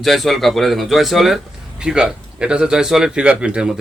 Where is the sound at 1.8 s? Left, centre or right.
Centre.